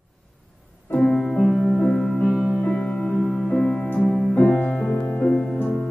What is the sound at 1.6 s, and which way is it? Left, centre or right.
Music, left.